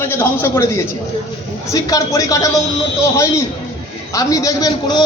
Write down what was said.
ধ্বংস করে দিয়েছে। শিক্ষার পরিকাঠামো উন্নত হয়নি। আপনি দেখবেন কোনো।